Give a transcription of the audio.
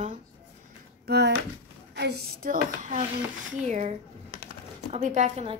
But I still have them here. I'll be back in like